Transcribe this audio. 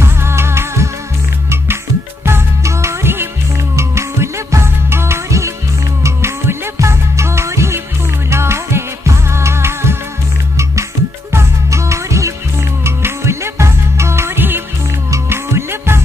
পাত। বাগৰি ফুল, বাগৰি ফুল, বাগৰি ফুলৰে পাত। বাগৰি ফুল, বাগৰি ফুল।